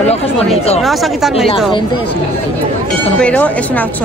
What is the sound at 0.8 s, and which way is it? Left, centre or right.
Speech, centre.